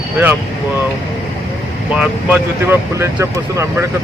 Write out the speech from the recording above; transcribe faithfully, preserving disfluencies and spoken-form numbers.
म्हणजे आम- महात्मा ज्योतिबा फुलेंच्यापासून आंबेडकर.